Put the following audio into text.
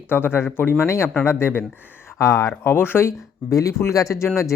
ততটার পরিমাণেই আপনারা দেবেন। আর অবশ্যই বেলি ফুল গাছের জন্য যে